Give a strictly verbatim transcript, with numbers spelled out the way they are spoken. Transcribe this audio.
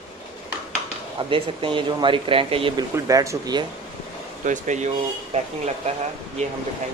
आप देख सकते हैं ये जो हमारी क्रैंक है ये बिल्कुल बैठ चुकी है। तो इस पर जो पैकिंग लगता है ये हम दिखाएंगे।